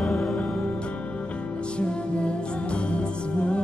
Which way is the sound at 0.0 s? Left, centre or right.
Centre.